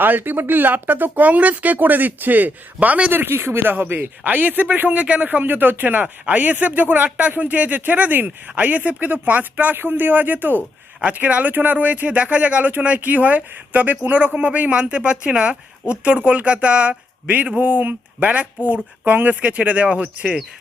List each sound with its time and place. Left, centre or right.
0.0 s speech: right
3.1 s speech: right
4.9 s speech: right
9.7 s speech: right